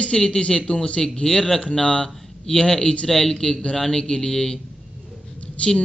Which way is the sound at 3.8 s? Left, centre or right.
Left.